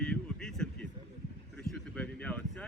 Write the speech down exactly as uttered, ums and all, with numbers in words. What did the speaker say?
Обіцянки хрещу тебе в ім'я Отця.